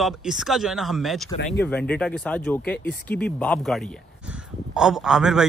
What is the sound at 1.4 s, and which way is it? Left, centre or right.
Speech, left.